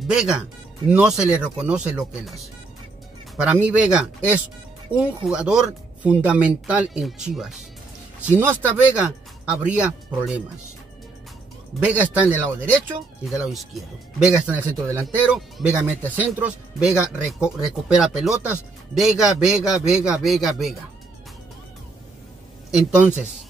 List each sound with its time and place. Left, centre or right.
0.1 s speech: centre
3.3 s speech: centre
11.8 s speech: centre
22.7 s speech: centre